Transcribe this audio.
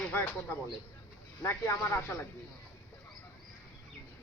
হয়ে কথা বলে, নাকি আমার আশা লাগবে?